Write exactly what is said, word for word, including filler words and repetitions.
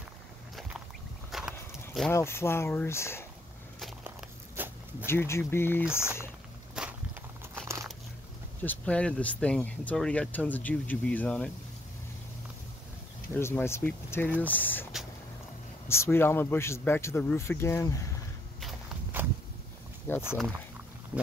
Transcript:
Wildflowers, jujubes. Just planted this thing. It's already got tons of jujubes on it. Here's my sweet potatoes. The sweet almond bush is back to the roof again. Got some.